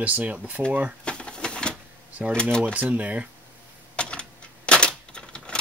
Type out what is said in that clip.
This thing up before, so I already know what's in there.